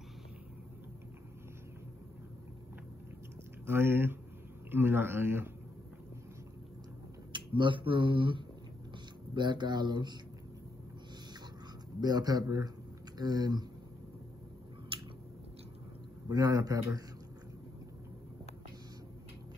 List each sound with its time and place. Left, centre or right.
3.6 s speech: centre
7.3 s speech: centre
12.0 s speech: centre
14.9 s chewing: centre
16.3 s speech: centre